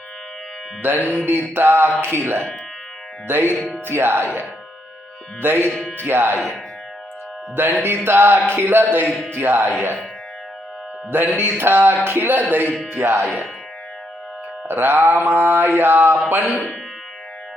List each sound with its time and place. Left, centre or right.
0.8 s music: right
1.0 s music: left
1.3 s mantra: right
5.4 s mantra: right
7.5 s mantra: right
11.1 s mantra: right
12.7 s music: centre
13.0 s mantra: right
14.7 s mantra: right
16.5 s speech: centre